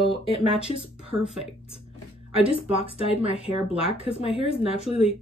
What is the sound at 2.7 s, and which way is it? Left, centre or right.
Speech, centre.